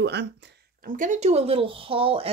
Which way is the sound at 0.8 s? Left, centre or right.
Right.